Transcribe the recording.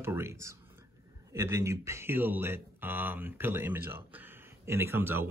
Separates, and then you peel the image off, and it comes out.